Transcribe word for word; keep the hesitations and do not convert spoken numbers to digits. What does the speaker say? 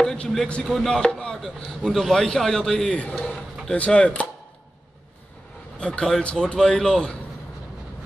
Kannst du im Lexikon nachschlagen unter weicheier punkt de. Deshalb, ein Karls Rottweiler.